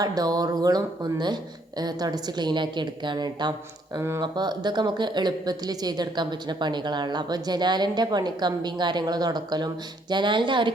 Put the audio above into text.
ഡോറുകളും ഒന്ന് തുടച്ച് ക്ലീനാക്കി എടുക്കുകയാണ് കേട്ടോ. അപ്പോൾ ഇതൊക്കെ നമുക്ക് എളുപ്പത്തിൽ ചെയ്തെടുക്കാൻ പറ്റുന്ന പണികളാണല്ലോ. അപ്പോൾ ജനാലന്റെ പണി കമ്പിയും കാര്യങ്ങളും തുടക്കലും ജനാലിന്റെ ആ ഒരു